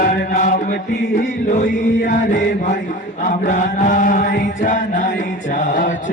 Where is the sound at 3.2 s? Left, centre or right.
Left.